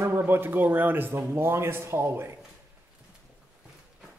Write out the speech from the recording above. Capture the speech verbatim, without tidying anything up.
We're about to go around is the longest hallway.